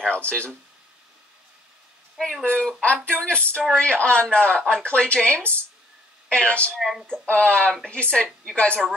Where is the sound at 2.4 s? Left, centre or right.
Left.